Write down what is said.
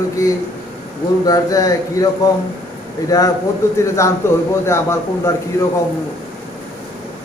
কি গরুটার যে কীরকম, এটা পদ্ধতিতে জানতে হইব যে আমার কোনটার কীরকম।